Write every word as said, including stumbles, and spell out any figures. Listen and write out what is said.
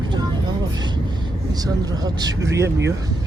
Var. İnsan rahat yürüyemiyor.